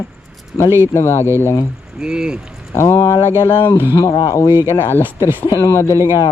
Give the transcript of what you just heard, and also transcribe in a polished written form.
Maliit na bagay lang. Sige. Ang mahalaga lang, makauwi ka na alas 3 na ng madaling araw.